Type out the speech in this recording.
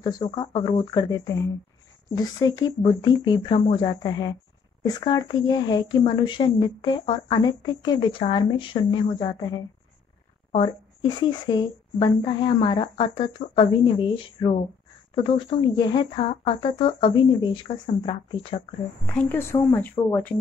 स्रोतसों का अवरोध कर देते हैं, जिससे कि बुद्धि विभ्रम हो जाता है। इसका अर्थ यह है कि मनुष्य नित्य और अनित्य के विचार में शून्य हो जाता है और इसी से बनता है हमारा अतत्व अभिनिवेश रोग। तो दोस्तों, यह था अतत्व अभिनिवेश का संप्राप्ति चक्र। Thank you so much for watching.